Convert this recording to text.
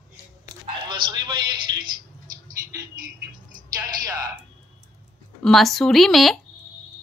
आज मसूरी में ये क्या किया? मसूरी में।